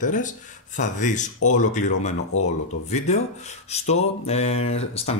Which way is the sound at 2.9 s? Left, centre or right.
Centre.